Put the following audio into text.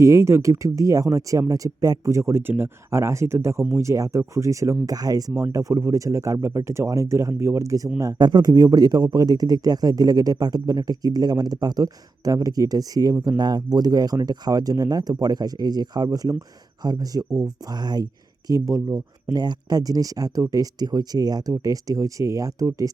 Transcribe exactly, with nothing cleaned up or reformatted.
এই তো গিফট টিফট দিয়ে এখন হচ্ছে আমরা হচ্ছে পেট পুজো করার জন্য। আর আসি তো দেখো মুই যে এত খুশি ছিলাম গাইস, মনটা ফুরফুরে ছিল। কারণ ব্যাপারটা হচ্ছে অনেক দূর এখন বিয়ে বাড়িতে গেছিলাম না, তারপর কি বিয়ে বাড়ি এপাক ওপাকে দেখতে দেখতে একটা দিলে এটা পাটত মানে একটা কি দিলে আমার পাতত। তারপরে কি এটা সিরিয়াম না বৌদি এখন এটা খাওয়ার জন্য না, তো পরে খাইছে। এই যে খাওয়ার বসলাম, খাওয়ার বসে ও ভাই কি বলবো, মানে একটা জিনিস এত টেস্টি হয়েছে, এত টেস্টি হয়েছে, এত টেস্টি।